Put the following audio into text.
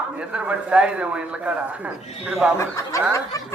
నిద్ర పడి చాయదేమో ఇళ్ళ కాడ. చూడు బాబు. ఆ?